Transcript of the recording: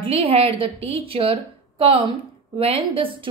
Hardly had the teacher come when the